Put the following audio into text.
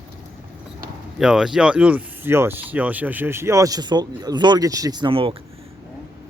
Yavaş yavaş dur, yavaş yavaş yavaş yavaş yavaş, sol zor geçeceksin ama bak.